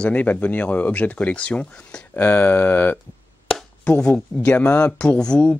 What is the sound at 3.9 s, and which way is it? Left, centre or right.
Speech, centre.